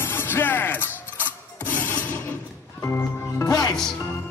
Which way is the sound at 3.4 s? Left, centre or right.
Left.